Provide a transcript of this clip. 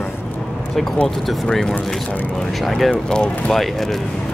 It's like 2:45 and we're only just having lunch. I get all lightheaded and